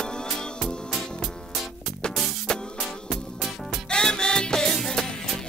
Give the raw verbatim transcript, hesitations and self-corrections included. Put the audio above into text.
Amen, amen.